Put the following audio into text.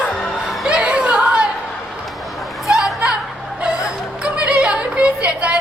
พี่กอย ฉันน่ะ ก็ไม่ได้อยากให้พี่เสียใจ